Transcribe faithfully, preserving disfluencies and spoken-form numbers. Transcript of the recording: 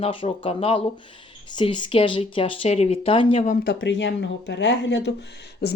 Нашого каналу "Сільське життя". Щирі вітання вам та приємного перегляду. З